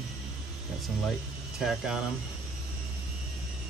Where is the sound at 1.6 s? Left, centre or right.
Centre.